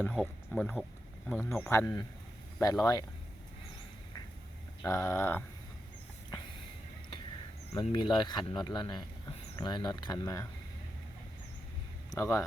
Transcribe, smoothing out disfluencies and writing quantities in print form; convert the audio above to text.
16,000 16,800มันมีรอยขันน็อตแล้วนะ รอยน็อตขันมา แล้วก็